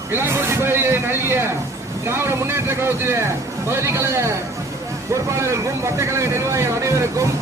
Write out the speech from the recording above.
விளாங்குறிச்சி பகுதியை நல்கிய திராவிட முன்னேற்ற கழகத்திலே பகுதி கழக பொறுப்பாளர்களுக்கும் வட்டக்கழக நிர்வாகிகள் அனைவருக்கும்.